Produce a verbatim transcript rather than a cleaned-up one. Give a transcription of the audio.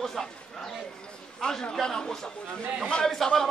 Kosa ange Lukiana akosa. Yango nayebisa bana.